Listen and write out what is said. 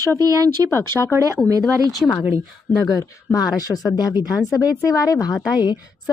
शफी यांची पक्षाकडे उमेदवारीची मागणी. नगर. महाराष्ट्र सध्या विधानसभेचे वारे वाहत आहे.